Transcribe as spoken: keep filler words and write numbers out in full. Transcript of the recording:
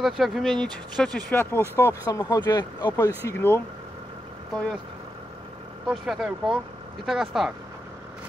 Jak wymienić trzecie światło stop w samochodzie Opel Signum. To jest to światełko. I teraz tak.